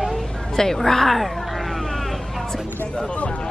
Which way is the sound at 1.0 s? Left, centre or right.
Centre.